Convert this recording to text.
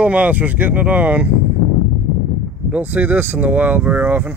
Monster's getting it on. Don't see this in the wild very often.